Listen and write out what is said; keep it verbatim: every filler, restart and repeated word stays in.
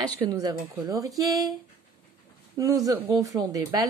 Que nous avons coloriée. Nous gonflons des ballons.